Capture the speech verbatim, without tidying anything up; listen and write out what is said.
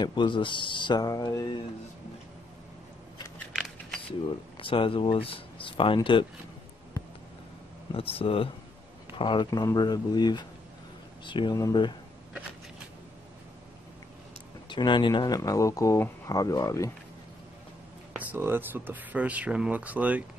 It was a size, let's see what size it was. It's Finetip. That's the product number, I believe. Serial number. two ninety-nine at my local Hobby Lobby. So that's what the first rim looks like.